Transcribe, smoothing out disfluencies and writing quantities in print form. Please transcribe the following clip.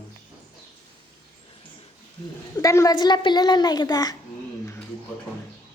దాని మధ్యలో పిల్లలు ఉన్నాయి కదా. దీని పొట్టలో ఉన్నాయి.